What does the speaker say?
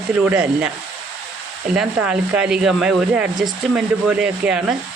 അല്ല, എല്ലാം താൽക്കാലികമായി ഒരു അഡ്ജസ്റ്റ്മെൻറ്റ് പോലെയൊക്കെയാണ്.